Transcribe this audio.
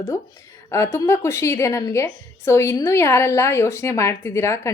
ತುಂಬ ಖುಷಿ ಇದೆ ನನಗೆ. ಸೊ ಇನ್ನೂ ಯಾರೆಲ್ಲ ಯೋಚನೆ ಮಾಡ್ತಿದ್ದೀರಾ?